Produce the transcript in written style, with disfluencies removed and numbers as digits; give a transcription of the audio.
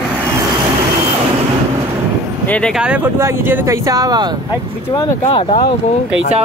ये दिखावे फोटुआ खींचे तो कैसा आवा। बिचवा में का हटाओ को। कैसा।